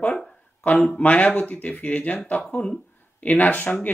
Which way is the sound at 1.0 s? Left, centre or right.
Left.